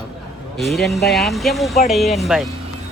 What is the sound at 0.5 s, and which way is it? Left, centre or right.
Speech, centre.